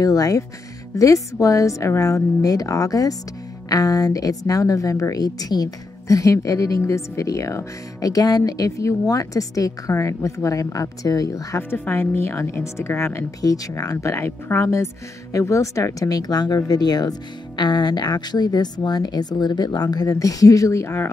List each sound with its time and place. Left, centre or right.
0.0 s a woman's voice: left
11.8 s a woman's voice: left
13.4 s a woman's voice: left
17.6 s speech: left
20.1 s a woman's voice: left